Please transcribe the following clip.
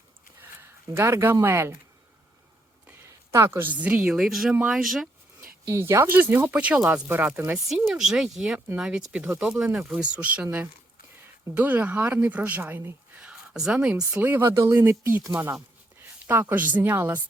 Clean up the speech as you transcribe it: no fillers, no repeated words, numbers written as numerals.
Гаргамель. Також зрілий вже майже. І я вже з нього почала збирати насіння, вже є навіть підготовлене, висушене. Дуже гарний, врожайний. За ним слива долини Пітмана. Також зняла з